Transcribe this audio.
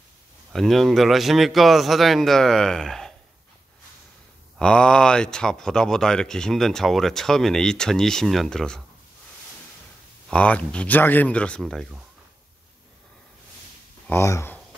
안녕들 하십니까, 사장님들. 아, 이 차 보다 보다 이렇게 힘든 차 올해 처음이네. 2020년 들어서. 아, 무지하게 힘들었습니다, 이거. 아유.